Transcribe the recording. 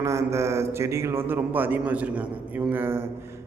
இந்த செடிகள் வந்து ரொம்ப அதிகமாக வச்சுருக்காங்க இவங்க.